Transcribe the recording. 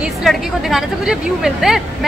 इस लड़की को दिखाने से मुझे व्यू मिलते हैं।